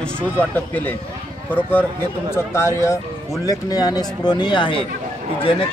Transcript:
Shoes वाटप केले. खरोखर हे तुमचं कार्य उल्लेखनीय आणि स्पृहणीय आहे की जेणे.